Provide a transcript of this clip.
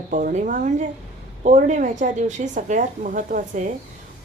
पौर्णिमा म्हणजे पौर्णिमेच्या दिवशी सगळ्यात महत्त्वाचे.